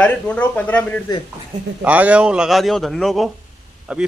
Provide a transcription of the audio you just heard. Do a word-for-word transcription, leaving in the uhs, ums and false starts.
गाड़ी ढूंढ रहा हूँ पंद्रह मिनट से, आ गया हूँ, लगा दिया हूँ धन्नों को। अभी।